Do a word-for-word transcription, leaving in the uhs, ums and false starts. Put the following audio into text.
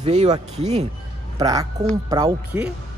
Veio aqui pra comprar o quê?